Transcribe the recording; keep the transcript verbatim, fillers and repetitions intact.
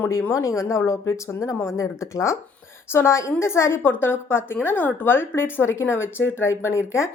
முடியுமோ நீங்கள் வந்து அவ்வளோ ப்ளீட்ஸ் வந்து நம்ம வந்து எடுத்துக்கலாம். ஸோ நான் இந்த சாரீ பொறுத்தளவுக்கு பார்த்தீங்கன்னா நான் ஒரு டுவெல் ப்ளீட்ஸ் வரைக்கும் நான் வச்சு ட்ரை பண்ணியிருக்கேன்.